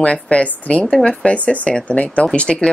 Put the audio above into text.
FPS 30 e um FPS 60, né? Então a gente tem que levar